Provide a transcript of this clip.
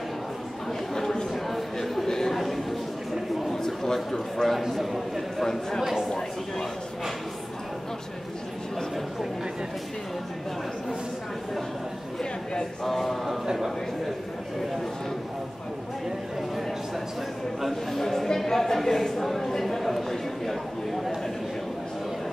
He was a collector of friends and friends from all walks of life.